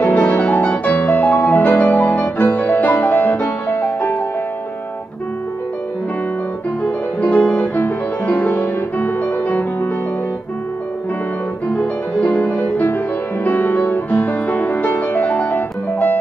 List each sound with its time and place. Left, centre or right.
0.0 s music: left
6.8 s music: centre
11.7 s music: left